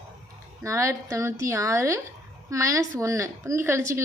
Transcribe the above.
4096 minus 1. இங்கே கழிச்சிக்கலாம்.